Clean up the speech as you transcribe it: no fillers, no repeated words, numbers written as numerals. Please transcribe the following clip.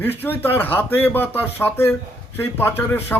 নিশ্চয়ই তার হাতে বা তার সাথে সেই পাচারের।